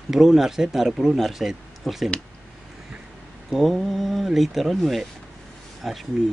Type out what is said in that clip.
Bro narasait, nara bro narasait, olsem. Go later on we as mi